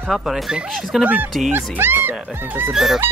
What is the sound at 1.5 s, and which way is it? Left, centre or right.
Speech, right.